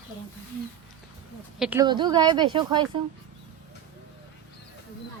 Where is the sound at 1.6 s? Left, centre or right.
Centre.